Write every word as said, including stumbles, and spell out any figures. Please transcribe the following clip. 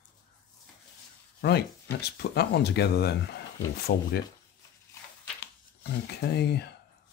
Right, let's put that one together then, or fold it. Okay.